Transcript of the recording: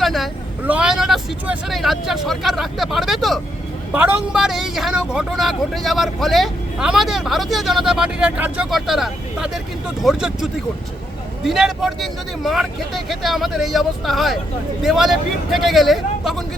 নেয়, law and order situation এই রাজ্যের সরকার রাখতে পারবে তো? বারংবার এই হেন ঘটনা ঘটে যাওয়ার ফলে আমাদের ভারতীয় জনতা পার্টির কার্যকর্তারা তাদের কিন্তু ধৈর্যচ্যুতি করছে। দিনের পর দিন যদি মার খেতে খেতে আমাদের এই অবস্থা হয়, দেওয়ালে পিঠ থেকে গেলে তখন।